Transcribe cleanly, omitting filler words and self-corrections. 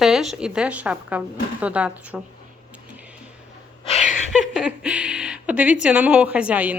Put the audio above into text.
Теж іде шапка в додачу. Подивіться на мого хазяїна.